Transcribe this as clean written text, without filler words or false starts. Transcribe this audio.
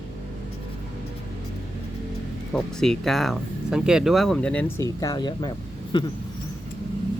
649 สังเกตดูว่าผมจะเน้น49เยอะมาก